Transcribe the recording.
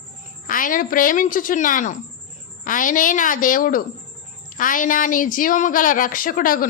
ఆయనను ప్రేమించుచున్నాను. ఆయనే నా దేవుడు. ఆయన నీ జీవము గల రక్షకుడగును.